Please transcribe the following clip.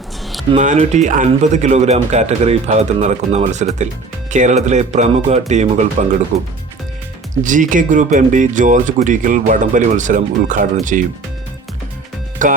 450 kilogram category വിഭാഗത്തിൽ നടക്കുന്ന മത്സരത്തിൽ കേരളത്തിലെ പ്രമുഖ ടീമുകൾ പങ്കെടുക്കും. GK group MD George Kurikkal വടംവലി മത്സരം ഉദ്ഘാടനം ചെയ്യും.